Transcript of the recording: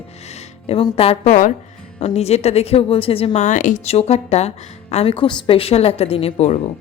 এবং তারপর নিজেরটা দেখেও বলছে যে মা, এই চোকারটা আমি খুব স্পেশাল একটা দিনে পরবো।